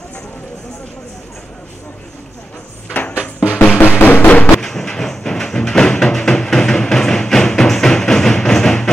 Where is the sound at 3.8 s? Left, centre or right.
Left.